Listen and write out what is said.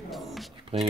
Ich bringe